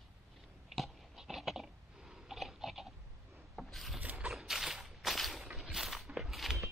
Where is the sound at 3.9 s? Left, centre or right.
Right.